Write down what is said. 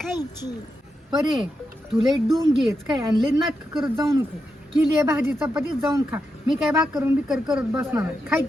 खायची. परे, तुला डोंगेच काय आणि लय नाटक करत जाऊ नको. केली आहे भाजी चपाती, जाऊन खा. मी काय भाकरून बिकर करत बसणार नाही. खाय.